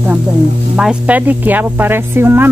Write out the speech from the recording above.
Também. Mas pé de quiabo parece uma